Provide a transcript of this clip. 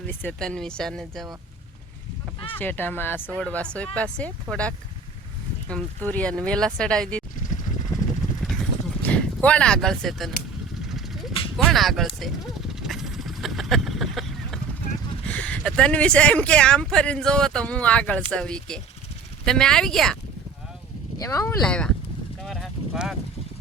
વિશે તન્વિશાને જવો, આપણે શેઢામાં આ છોડવા સોંપ્યા છે થોડાક, આમ તુરિયાને વેલા ચડાવી દીધા. કોણ આગળ છે તને? કોણ આગળ છે? તન્વિશા એમ કે આમ ફરીને જોવો તો હું આગળ સવી કે. તમે આવી ગયા? એમાં હું લાવ્યા? તમારા હાટુ ભાગ.